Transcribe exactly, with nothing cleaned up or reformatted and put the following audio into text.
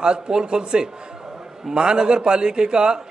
आज पोल खोल से महानगर पालिका का।